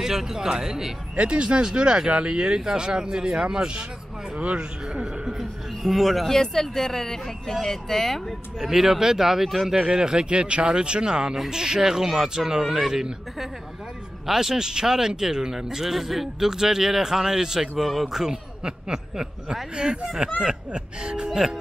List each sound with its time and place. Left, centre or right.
0.0 s speech: centre
1.1 s speech: right
5.4 s speech: centre
6.2 s speech: centre
8.5 s speech: centre
9.8 s speech: right
17.7 s speech: centre
18.0 s speech: centre